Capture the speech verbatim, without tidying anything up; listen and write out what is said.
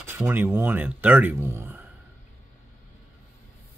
twenty-one, and thirty-one.